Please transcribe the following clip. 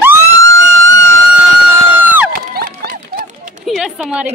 Yes, हमारे।